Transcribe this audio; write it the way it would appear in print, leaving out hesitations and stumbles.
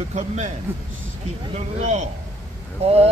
The commandments, keep the law.